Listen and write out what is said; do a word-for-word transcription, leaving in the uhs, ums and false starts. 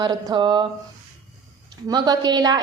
मग केला.